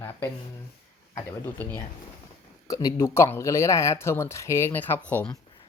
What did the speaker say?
นะเป็น อ่ะเดี๋ยวไปดูตัวนี้ฮะ ดูกล่องกันเลยก็ได้นะ Thermaltake นะครับผม